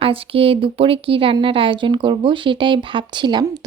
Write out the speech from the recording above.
আজকে দুপুরে কি রান্নার আয়োজন করব সেটাই ভাবছিলাম।